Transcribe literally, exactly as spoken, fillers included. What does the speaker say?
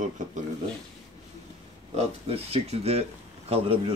Zor katlanıyor da. Rahatlıkla şu şekilde kaldırabiliyorsunuz.